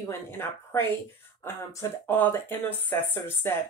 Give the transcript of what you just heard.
And I pray for all the intercessors that